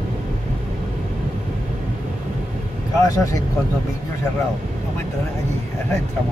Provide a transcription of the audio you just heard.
Casas en condominio cerrado. Vamos a entrar allí, allá entramos.